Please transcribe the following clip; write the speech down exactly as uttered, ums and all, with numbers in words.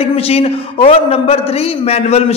Machine और number three manual.